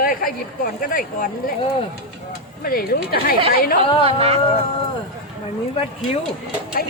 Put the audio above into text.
ยใครหยิบก่อนก็ได้ก่อนแหละ ไม่ได้รู้จะให้ใครเนาะ ไม่มีบัตรคิว ใคร